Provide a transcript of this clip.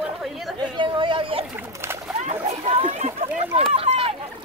Buenos oídos que bien oiga bien.